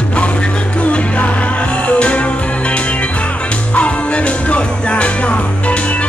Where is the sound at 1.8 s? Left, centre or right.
Left.